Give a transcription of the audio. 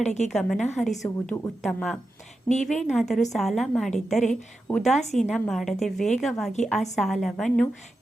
ಕಡೆಗೆ ಗಮನ ಹರಿಸುವುದು ಉತ್ತಮ. ನೀವೇನಾದರೂ ಸಾಲ ಮಾಡಿದ್ದರೆ ಉದಾಸೀನ ಮಾಡದೆ ವೇಗವಾಗಿ ಆ ಸಾಲವನ್ನು.